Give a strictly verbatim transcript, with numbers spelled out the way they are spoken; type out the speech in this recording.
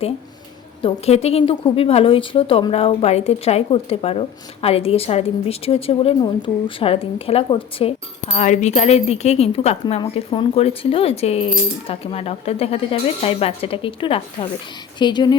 তো খেতে কিন্তু খুবই ভালো হয়েছিল, তোমরাও বাড়িতে ট্রাই করতে পারো। আর এদিকে সারাদিন বৃষ্টি হচ্ছে বলে নন্তু সারাদিন খেলা করছে। আর বিকালের দিকে কিন্তু কাকিমা আমাকে ফোন করেছিল যে কাকিমা ডক্টর দেখাতে যাবে, তাই বাচ্চাটাকে একটু রাখতে হবে, সেই জন্য।